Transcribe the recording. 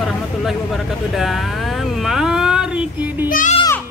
Warahmatullahi wabarakatuh dan mari kidi.